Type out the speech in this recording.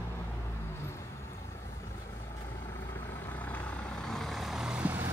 (no speech)